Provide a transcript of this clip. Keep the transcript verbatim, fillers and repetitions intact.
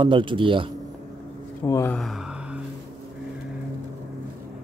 만날 줄이야. 와.